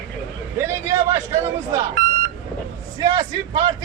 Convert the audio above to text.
Belediye başkanımızla, siyasi parti.